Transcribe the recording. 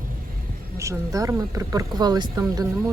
Жандарми припаркувались там, де не можна.